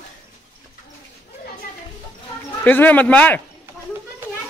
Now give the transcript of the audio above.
इसमें मत मार।